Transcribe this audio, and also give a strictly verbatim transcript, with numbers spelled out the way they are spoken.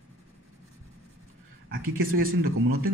Aquí, ¿qué estoy haciendo? Como no tengo